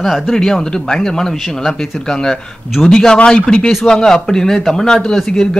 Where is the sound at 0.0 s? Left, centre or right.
Centre.